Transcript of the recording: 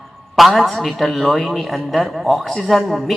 5 litre લોહીની અંદર oxygen.